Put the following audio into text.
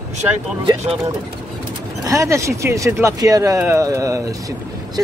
واش يعيطوا له الحجر هذا؟ هذا c'est de la pierre، c'est.